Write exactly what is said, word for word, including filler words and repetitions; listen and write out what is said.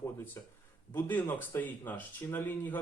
Знаходиться. Будинок стоїть наш чи на лінії.